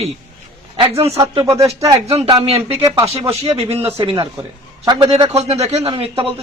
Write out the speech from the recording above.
একজন ছাত্র উপদেষ্টা একজন দামি এমপিকে পাশে বসিয়ে বিভিন্ন সেমিনার করে। সাংবাদিকরা খোঁজ নিয়ে দেখেন, আমি মিথ্যা বলতে।